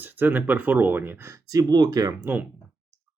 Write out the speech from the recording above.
Це не перфоровані. Ці блоки, ну,